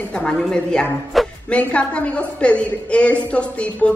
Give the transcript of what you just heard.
En tamaño mediano. Me encanta, amigos, pedir estos tipos.